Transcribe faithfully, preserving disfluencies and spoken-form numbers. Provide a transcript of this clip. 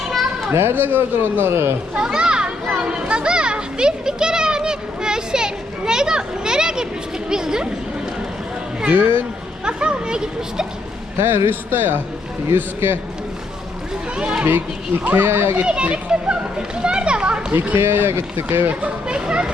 Nerede gördün onları? Baba, baba biz bir kere hani e, şey neydi, nereye gitmiştik biz dün? Dün Masa almaya gitmiştik. He Rüsta'ya, Jyske. Bir Ikea'ya gittik. Ikea'ya de var. Ikea'ya gittik, evet.